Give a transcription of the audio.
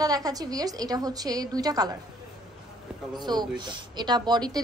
দেখাচ্ছি ভিউয়ার্স, এটা হচ্ছে দুইটা কালার। সো এটা বডিতে।